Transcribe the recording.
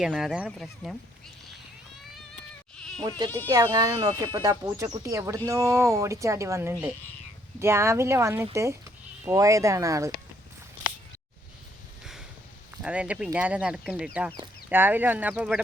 അതാണ് പ്രശ്നം. മുറ്റത്തേക്ക് ഇറങ്ങാൻ നോക്കിയപ്പോൾ ദാ പൂച്ചക്കുട്ടി എവിടുന്നോ ഓടിച്ചാടി വന്നിട്ടുണ്ട്. രാവിലെ വന്നിട്ട് പോയതാണ് ആള്. അതെന്റെ പിന്നാലെ നടക്കുന്നുണ്ട് കേട്ടോ. രാവിലെ വന്നപ്പോൾ ഇവിടെ.